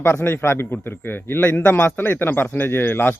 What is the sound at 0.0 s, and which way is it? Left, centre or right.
A man's voice, left.